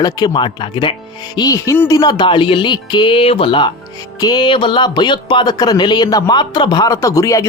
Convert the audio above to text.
ಬಳಕೆ ಮಾಡಲಾಗಿದೆ. ಈ ಹಿಂದಿನ ದಾಳಿಯಲ್ಲಿ ಕೇವಲ ಭಯೋತ್ಪಾದಕರ ನೆಲೆಯನ್ನ ಮಾತ್ರ ಭಾರತ ಗುರಿಯಾಗಿ.